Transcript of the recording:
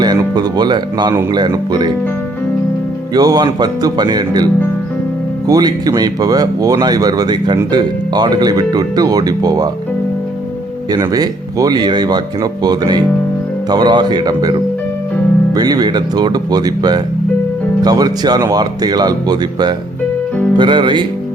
அனுப்புவது போல நான் உங்களை அனுப்புகிறேன். யோவான் 10:12 கூலிக்கு மேய்ப்பவ ஓநாய் வருவதைக் கண்டு ஆடுகளை விட்டுவிட்டு ஓடிப்போவார். எனவே போலி இறைவாக்கின போதனை தவறாக இடம்பெறும். வெளிவேடத்தோடு போதிப்ப, கவர்ச்சியான வார்த்தைகளால் போதிப்ப, பிறரை